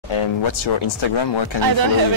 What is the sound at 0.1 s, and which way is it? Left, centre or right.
Speech, left.